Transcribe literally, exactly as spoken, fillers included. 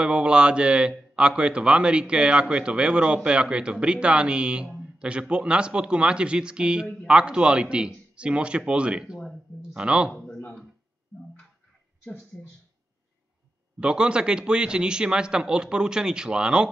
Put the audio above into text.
Vo vláde, ako je to v Amerike, ako je to v Európe, ako je to v Británii. Takže po, na spodku máte vždycky aktuality, si môžete pozrieť. Áno. No. Čo chceš? Dokonca, keď pôjdete nižšie, máte tam odporúčaný článok.